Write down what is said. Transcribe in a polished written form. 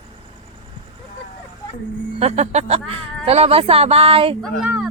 चला बसा, बाय.